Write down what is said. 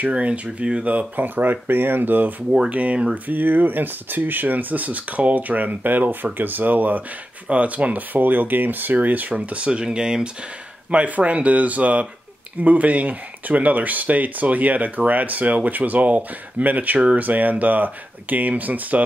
Centurions Review, the punk rock band of Wargame Review Institutions. This is Cauldron, Battle for Gazella. It's one of the Folio game series from Decision Games. My friend is moving to another state, so he had a garage sale, which was all miniatures and games and stuff.